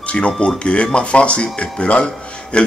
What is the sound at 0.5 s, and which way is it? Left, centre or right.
Speech, left.